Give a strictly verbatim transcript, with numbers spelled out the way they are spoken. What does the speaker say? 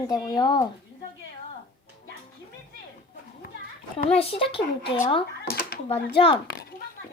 되고요. 그러면 시작해 볼게요. 먼저.